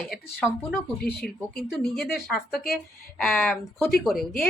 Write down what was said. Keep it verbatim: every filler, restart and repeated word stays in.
এটা সম্পূর্ণ কুটির শিল্প, কিন্তু নিজেদের স্বাস্থ্যকে ক্ষতি করেও যে।